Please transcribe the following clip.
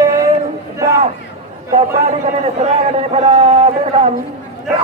Dah kembali kali ini serangan daripada Bergam.